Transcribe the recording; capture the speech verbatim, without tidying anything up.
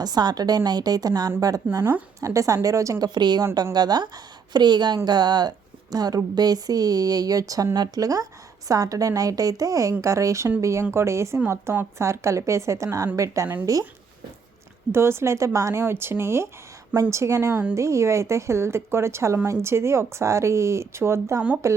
Saturday night అయితే నానబెడుతున్నాను. అంటే Sunday రోజు ఇంకా ఫ్రీగా ఉంటాం కదా, ఫ్రీగా ఇంకా రుబ్బేసి వేయొచ్చు అన్నట్లుగా సాటర్డే నైట్ అయితే ఇంకా రేషన్ బియ్యం కూడా వేసి మొత్తం ఒకసారి కలిపేసి అయితే నానబెట్టానండి. దోశలు అయితే బాగానే వచ్చినాయి, మంచిగానే ఉంది. ఇవైతే హెల్త్కి కూడా చాలా మంచిది. ఒకసారి చూద్దాము. పిల్లలు.